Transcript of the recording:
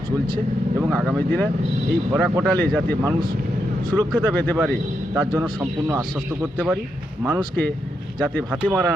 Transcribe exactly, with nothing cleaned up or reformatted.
চলছে এবং আগামী দিনে এই ভরা কোটালে যাতে মানুষ সুরক্ষিত পেতে পারে তার জন্য সম্পূর্ণ আশ্বস্ত করতে পারি, মানুষকে যাতে ভাতে মারা।